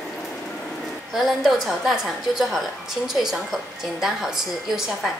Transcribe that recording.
荷兰豆炒大肠就做好了，清脆爽口，简单好吃又下饭。